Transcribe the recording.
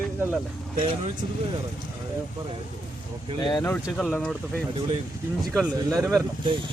കള്ളല്ലേ? തേനൊഴിച്ചത് വേറെ, അത് പറയാം. തേനൊഴിച്ച കള്ളാണ് ഇവിടുത്തെ ഫേമസ്. ഇഞ്ചി കള്ള് എല്ലാവരും വരണം.